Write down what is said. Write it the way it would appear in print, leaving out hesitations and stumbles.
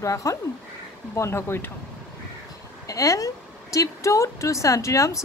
দুৱাৰখন বন্ধ কৰি থওঁ। And tiptoed to Shantiram's.